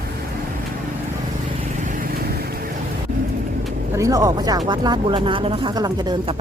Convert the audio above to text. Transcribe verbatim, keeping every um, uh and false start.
ตอนนี้เราออกมาจากวัดราชบูรณะแล้วนะคะกำลังจะเดินกลับไป